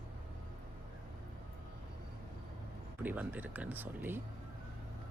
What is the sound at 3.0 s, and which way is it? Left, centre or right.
Speech, centre.